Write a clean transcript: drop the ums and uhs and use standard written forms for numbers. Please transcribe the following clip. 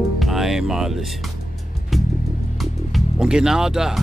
Einmal. Und genau da.